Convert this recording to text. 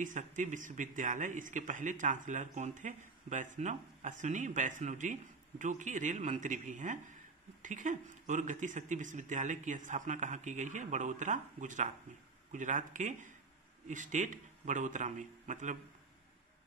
शक्ति विश्वविद्यालय, इसके पहले चांसलर कौन थे? वैष्णव, अश्विनी वैष्णव जी, जो कि रेल मंत्री भी हैं, ठीक है। और गति शक्ति विश्वविद्यालय की स्थापना कहाँ की गई है? बड़ोदरा, गुजरात में, गुजरात के स्टेट बड़ोदरा में, मतलब।